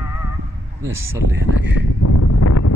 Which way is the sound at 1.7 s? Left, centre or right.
Left.